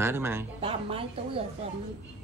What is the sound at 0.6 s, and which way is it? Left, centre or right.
Speech, centre.